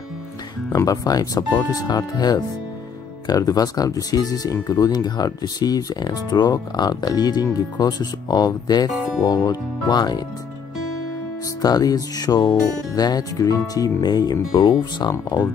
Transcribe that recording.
Number 5, supports heart health. Cardiovascular diseases, including heart disease and stroke, are the leading causes of death worldwide. Studies show that green tea may improve some of